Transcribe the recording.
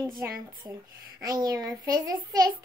Johnson. I am a physicist.